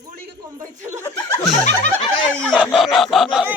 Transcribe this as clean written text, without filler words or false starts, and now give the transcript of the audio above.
ಗೂಳಿಗೆ ಕೊಂಬೈತಲ್ಲ. ಅಕ್ಕ, ಈ.